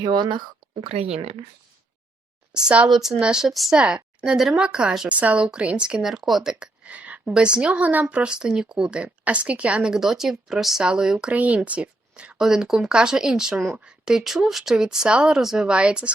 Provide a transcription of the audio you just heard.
Регіонах України. Сало – це наше все. Недарма кажуть, сало – український наркотик. Без нього нам просто нікуди. А скільки анекдотів про сало й українців. Один кум каже іншому: "Ти чув, що від сала розвивається